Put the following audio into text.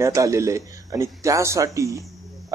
आलेलं आहे आणि त्यासाठी.